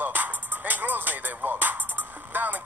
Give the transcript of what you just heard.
Love me. In Grozny they want me. Down in